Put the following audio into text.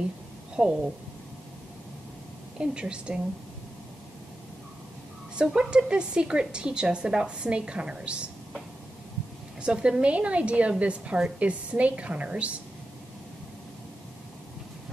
Hole. Interesting. So what did this secret teach us about snake hunters? So if the main idea of this part is snake hunters,